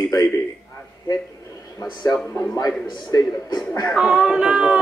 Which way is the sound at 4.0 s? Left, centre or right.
Centre.